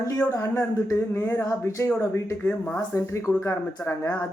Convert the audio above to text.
அல்லியோட அண்ணன் இருந்துட்டு நேரா விஜயோட வீட்டுக்கு மாஸ் என்ட்ரி கொடுக்க ஆரம்பிச்சாங்க.